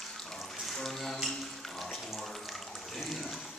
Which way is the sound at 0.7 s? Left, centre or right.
Centre.